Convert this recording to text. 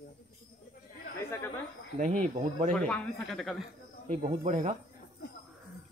नहीं, बहुत बड़े है। ये बहुत बड़े गा।